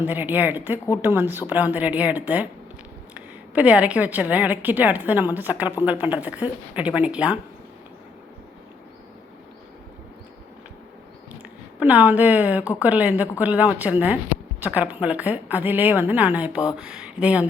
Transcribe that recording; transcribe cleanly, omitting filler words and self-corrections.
வந்து ரெடியாக எடுத்து கூட்டும் வந்து சூப்பராக வந்து ரெடியாக எடுத்து இப்போ இதை இறக்கி வச்சிடுறேன். இறக்கிட்டு அடுத்தது நம்ம வந்து சக்கரை பொங்கல் பண்ணுறதுக்கு ரெடி பண்ணிக்கலாம். இப்போ நான் வந்து குக்கரில், இந்த குக்கரில் தான் வச்சுருந்தேன் சக்கரை பொங்கலுக்கு. அதிலே வந்து நான் இப்போது இதையும் வந்து.